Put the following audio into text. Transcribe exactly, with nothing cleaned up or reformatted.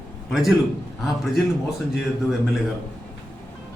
ప్రజలు. ఆ ప్రజల్ని మోసం చేయొద్దు ఎమ్మెల్యే గారు.